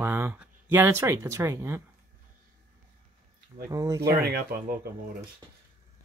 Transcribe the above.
Wow. Yeah, that's right. That's right. Yeah. Like Holy cow. Learning up on locomotives.